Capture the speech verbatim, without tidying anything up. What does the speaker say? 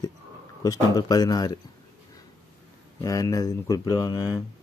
Question number பதினாறு என்னதுன்னு குறிப்பிடுவாங்க?